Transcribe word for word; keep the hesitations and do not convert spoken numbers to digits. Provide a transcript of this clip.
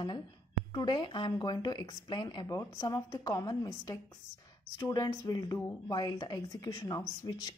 Today I am going to explain about some of the common mistakes students will do while the execution of switch.